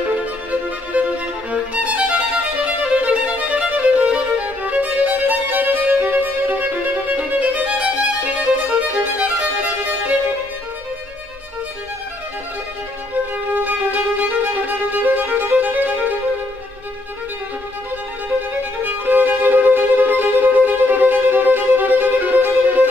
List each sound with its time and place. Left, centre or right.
0.1 s music: right
13.6 s music: right
18.9 s music: right